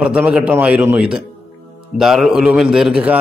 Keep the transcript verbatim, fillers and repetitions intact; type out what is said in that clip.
പ്രഥമഘട്ടമായിരുന്നു ഇത്. ദാറുൽ ഉലൂമിൽ ദീർഘകാല